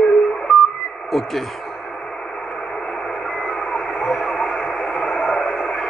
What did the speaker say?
Ok.